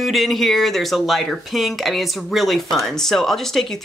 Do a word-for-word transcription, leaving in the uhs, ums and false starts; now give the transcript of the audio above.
In here. There's a lighter pink. I mean, it's really fun. So I'll just take you